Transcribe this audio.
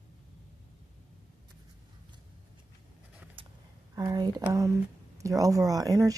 All right, your overall energy.